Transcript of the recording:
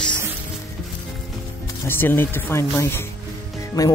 I still need to find my.